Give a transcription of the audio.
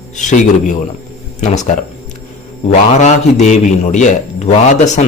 ஸ்ரீ குருபியோ நம. நமஸ்காரம். வாராகி தேவியினுடைய துவாதச.